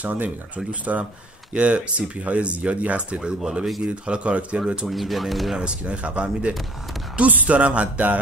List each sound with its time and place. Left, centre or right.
0.7 s speech: right
3.4 s speech: centre
4.0 s speech: right
4.8 s speech: centre
5.6 s speech: right